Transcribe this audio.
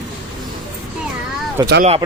તો ચાલો આપણે.